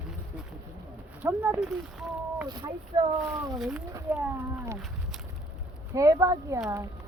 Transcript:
점나비도 있고 다 있어. 웬일이야. 대박이야.